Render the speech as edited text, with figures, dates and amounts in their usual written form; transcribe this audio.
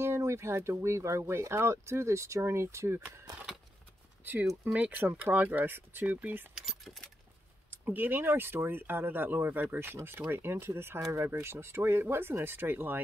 In, we've had to weave our way out through this journey to make some progress, to be getting our stories out of that lower vibrational story into this higher vibrational story. It wasn't a straight line.